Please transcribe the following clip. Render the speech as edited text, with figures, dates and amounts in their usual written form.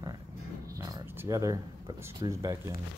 All right, now we're together, put the screws back in.